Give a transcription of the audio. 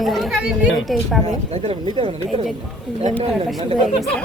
মানে ওইটাই পাবে। এই যে গেম খেলাটা শুরু হয়ে গেছে।